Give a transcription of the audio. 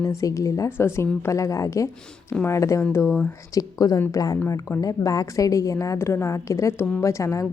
ಸಿಗಲಿಲ್ಲ. ಸೊ ಸಿಂಪಲಾಗಿ ಹಾಗೆ ಮಾಡಿದೆ, ಒಂದು ಚಿಕ್ಕದೊಂದು ಪ್ಲ್ಯಾನ್ ಮಾಡಿಕೊಂಡೆ. ಬ್ಯಾಕ್ ಸೈಡಿಗೆ ಏನಾದರೂ ಹಾಕಿದರೆ ತುಂಬ ಚೆನ್ನಾಗಿ.